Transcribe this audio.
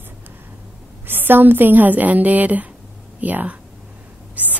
Something has ended. Yeah.